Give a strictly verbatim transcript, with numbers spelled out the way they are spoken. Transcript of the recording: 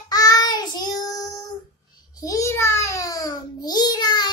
Are you? Here I am, here I